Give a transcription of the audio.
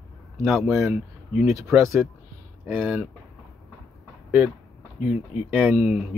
Not when you need to press it and you